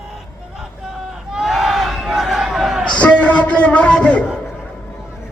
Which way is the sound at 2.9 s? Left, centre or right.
Left.